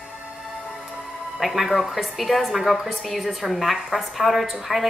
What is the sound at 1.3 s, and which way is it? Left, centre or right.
A woman's voice, centre.